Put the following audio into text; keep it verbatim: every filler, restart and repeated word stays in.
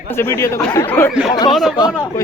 Video তো।